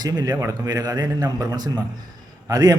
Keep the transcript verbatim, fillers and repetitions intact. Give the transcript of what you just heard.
സംശയമില്ല, വടക്കൻ വീരഗാഥ എന്റെ number one cinema. അത്.